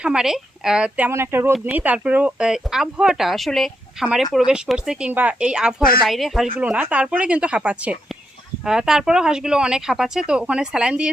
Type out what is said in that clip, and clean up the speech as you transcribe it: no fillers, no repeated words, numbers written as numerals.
খামারে তেমন একটা রোদ নেই, তারপরেও আবহাওয়াটা আসলে খামারে প্রবেশ করছে কিংবা এই আবহাওয়ার বাইরে হাঁসগুলো না, তারপরে কিন্তু হাঁপাচ্ছে। তারপরেও হাঁসগুলো অনেক হাঁপাচ্ছে। তো ওখানে স্যালাইন দিয়ে।